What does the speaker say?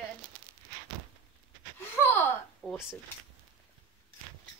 What? Awesome.